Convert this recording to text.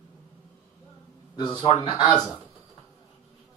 This is not in Azza.